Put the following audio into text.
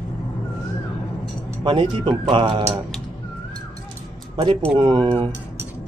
วันนี้ที่ผม ไม่ได้ปรุง